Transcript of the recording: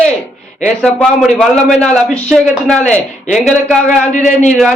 ஏசப்பா, உம்முடைய வல்லமையினால் அபிஷேகத்தினாலே எங்களுக்காக ஆண்டவரே நீர்.